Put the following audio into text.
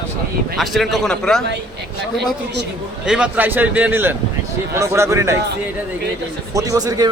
আসছিলেন কখন আপনারা? এইমাত্র আইসা নিয়ে নিলেন, কোনো ঘোরাঘুরি নাই। প্রতি বছর কি?